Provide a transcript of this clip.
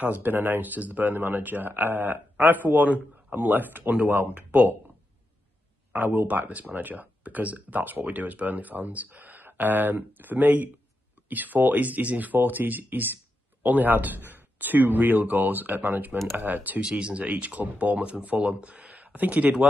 Has been announced as the Burnley manager. I, for one, am left underwhelmed, but I will back this manager because that's what we do as Burnley fans. For me, he's in his 40s. He's only had two real goes at management, 2 seasons at each club, Bournemouth and Fulham. I think he did well.